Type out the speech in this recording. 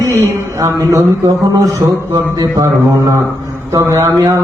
আমি নবী কখনো শোধ করতে পারবো না, তবে আমি।